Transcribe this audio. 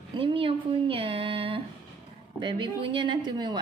Ni Mio punya. Baby punya nanti Mio.